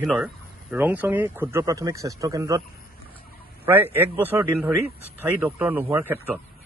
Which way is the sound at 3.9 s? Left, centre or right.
Centre.